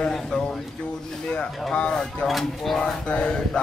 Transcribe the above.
សូមជូនមគ្គផលចំពោះទៅ។